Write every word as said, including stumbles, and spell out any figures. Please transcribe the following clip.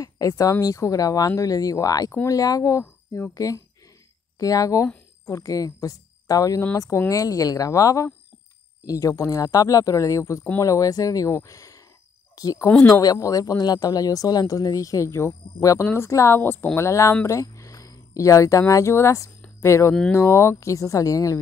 Estaba mi hijo grabando y le digo, ay, ¿cómo le hago? Digo, ¿qué? ¿Qué hago? Porque pues estaba yo nomás con él y él grababa y yo ponía la tabla, pero le digo, pues ¿cómo lo voy a hacer? Digo, ¿cómo no voy a poder poner la tabla yo sola? Entonces le dije, yo voy a poner los clavos, pongo el alambre y ahorita me ayudas. Pero no quiso salir en el